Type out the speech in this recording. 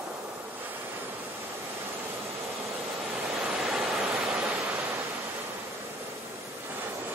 (no speech)